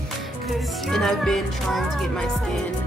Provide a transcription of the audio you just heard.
And I've been trying to get my skin